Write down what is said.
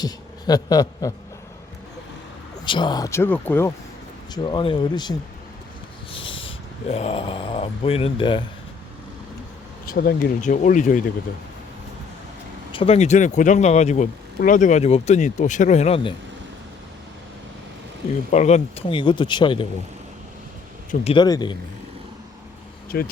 자, 적었고요. 저 안에 어르신, 야, 안 보이는데 차단기를 저 올려줘야 되거든. 차단기 전에 고장 나가지고 뿔라져 가지고 없더니 또 새로 해놨네. 이거 빨간 통 이것도 치워야 되고 좀 기다려야 되겠네. 저.